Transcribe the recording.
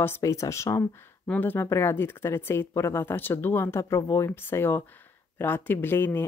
Speca shumë, mundet me përgatit këtë recetë, por edhe ata që duan ta provojnë, pse jo, pra ti bleni.